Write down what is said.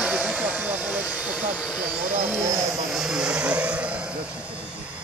Wybicia, to ja wolę posadzić Claymora, bo Nie, bardzo się nie wygłupię, grzecznie powiedzieć.